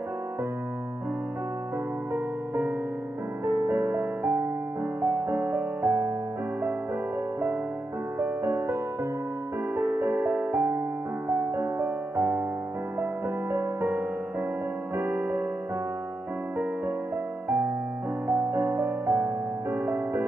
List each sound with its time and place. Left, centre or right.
2.1 s music: right
8.2 s music: right
9.8 s music: right
18.3 s music: right